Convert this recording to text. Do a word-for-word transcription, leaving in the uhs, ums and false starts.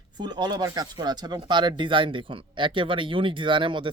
ফুল all over কাজ করা আছে এবং পাড়ের ডিজাইন দেখুন, একেবারে ইউনিক ডিজাইনের মধ্যে।